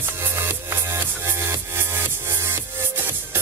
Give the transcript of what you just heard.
(no speech)